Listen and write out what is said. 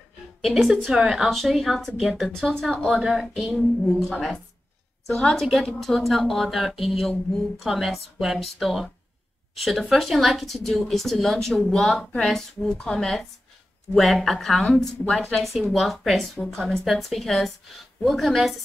In this tutorial, I'll show you how to get the total order in WooCommerce. So how to get the total order in your WooCommerce web store. So the first thing I'd like you to do is to launch your WordPress WooCommerce web account. Why did I say WordPress WooCommerce? That's because WooCommerce is